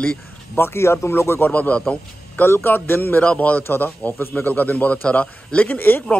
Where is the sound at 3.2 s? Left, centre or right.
Left.